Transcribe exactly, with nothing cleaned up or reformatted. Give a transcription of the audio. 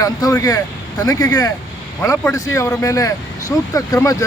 ಅಂಥವರಿಗೆ ತನಿಖೆಗೆ ಒಳಪಡಿಸಿ ಅವರ ಮೇಲೆ ಸೂಕ್ತ ಕ್ರಮ.